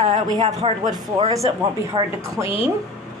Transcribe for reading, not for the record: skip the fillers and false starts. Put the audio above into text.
We have hardwood floors. It won't be hard to clean.